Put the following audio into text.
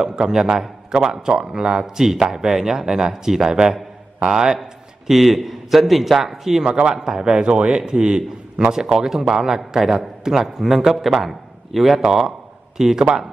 Cập nhật này, các bạn chọn là chỉ tải về nhé. Đây này, chỉ tải về. Đấy. Thì dẫn tình trạng khi mà các bạn tải về rồi ấy, thì nó sẽ có cái thông báo là cài đặt, tức là nâng cấp cái bản iOS đó. Thì các bạn.